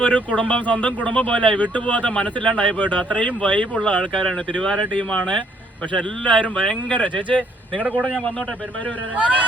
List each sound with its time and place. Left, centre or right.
0.0 s speech: left
9.1 s speech: right